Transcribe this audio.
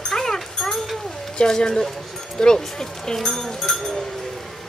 チャージドロー。見せてよ。